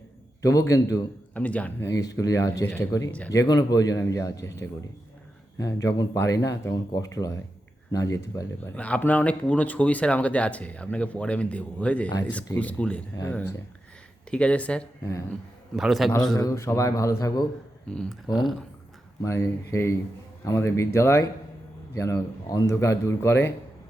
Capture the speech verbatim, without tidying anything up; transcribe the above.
তবু কিন্তু আপনি যান, স্কুলে যাওয়ার চেষ্টা করি, যে কোনো প্রয়োজনে আমি যাওয়ার চেষ্টা করি। হ্যাঁ, যখন পারি না তখন কষ্ট হয়, না যেতে পারলে পারে। আপনার অনেক পুরনো ছবি স্যার আমার কাছে আছে, আপনাকে পরে আমি দেবো, হয়েছে? আচ্ছা, ঠিক আছে। স্কুলের। আচ্ছা। ঠিক আছে স্যার, হ্যাঁ, ভালো থাকবেন, ভালো থাকুক সবাই, ভালো থাকুক, এবং মানে সেই আমাদের বিদ্যালয় যেন অন্ধকার দূর করে।